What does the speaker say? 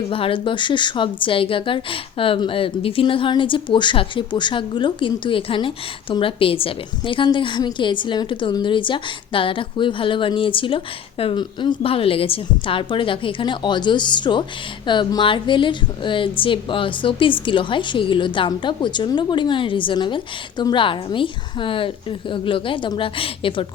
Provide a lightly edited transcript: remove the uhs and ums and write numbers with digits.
ভারতবর্ষের সব জায়গাকার বিভিন্ন ধরনের যে পোশাক, সেই পোশাকগুলো কিন্তু এখানে তোমরা পেয়ে যাবে। এখান থেকে আমি খেয়েছিলাম একটু তন্দুরি চা, দাদাটা খুবই ভালো বানিয়েছিল, ভালো লেগেছে। তারপরে দেখো এখানে অজস্র মার্বেলের যে শোপিসগুলো হয় সেগুলো দামটা প্রচণ্ড পরিমাণে রিজনেবল, তোমরা আরামেই ওগুলোকে তোমরা এফোর্ড।